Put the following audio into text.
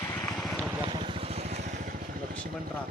प्राध्यापक लक्ष्मण.